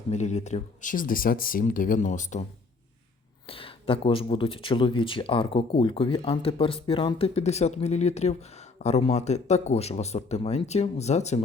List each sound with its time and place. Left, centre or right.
0.1 s speech: left
3.4 s speech: left